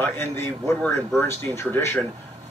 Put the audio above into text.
In the Woodward and Bernstein tradition.